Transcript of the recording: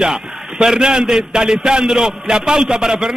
Fernández, D'Alessandro, la pausa para Fernández.